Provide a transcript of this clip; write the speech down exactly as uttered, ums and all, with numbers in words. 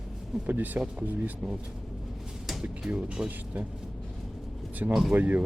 Ну, по десятку, звісно, от такі от, бачите, ціна два євро.